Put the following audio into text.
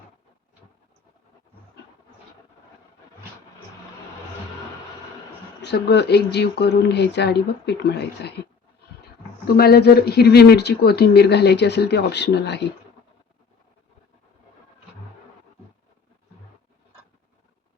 सगळं एकजीव करून घ्यायचं आणि मग पीठ मळायचं आहे. तुम्हाला जर हिरवी मिरची, कोथिंबीर घालायची असेल ते ऑप्शनल आहे.